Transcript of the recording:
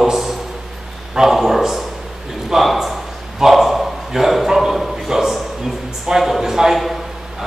Those brown dwarfs into planets. But you have a problem because in spite of the high